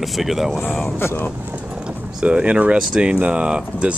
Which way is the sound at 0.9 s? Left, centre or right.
Left.